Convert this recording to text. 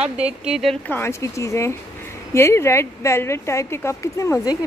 आप देख के इधर कांच की चीज़ें, ये red velvet type के कप कितने मज़े के।